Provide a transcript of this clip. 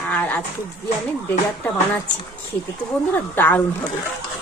আর আজকে দিয়ে আমি ডেজার্টটা বানাচ্ছি, খেতে তো বন্ধুরা দারুণ হবে।